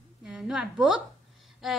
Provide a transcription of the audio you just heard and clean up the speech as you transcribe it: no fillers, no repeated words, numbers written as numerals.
n uɛebbuḍ.